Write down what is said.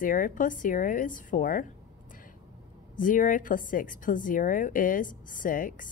0 plus 0 is 4. 0 plus 6 plus 0 is 6.